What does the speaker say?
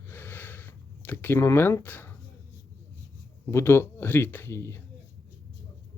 Такий момент буду гріти її.